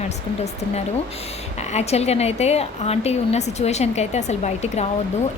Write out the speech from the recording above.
నడుచుకుంటూ వస్తున్నారు. యాక్చువల్గానైతే ఆంటీ ఉన్న సిచ్యువేషన్కి అయితే అసలు బయటికి రావద్దు.